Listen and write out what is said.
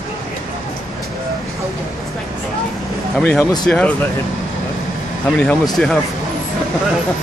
How many helmets do you have? Don't let him. How many helmets do you have?